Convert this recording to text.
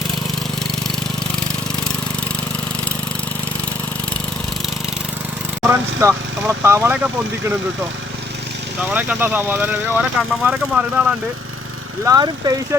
Friends, ദാ നമ്മളെ തവളയൊക്കെ പൊന്തിക്കണുണ്ട് കേട്ടോ. തവളെ കണ്ട സമാധാനം. പിന്നെ ഓരോ കണ്ണന്മാരൊക്കെ മറിയണ ആളാണ്ട്. എല്ലാരും പൈസ.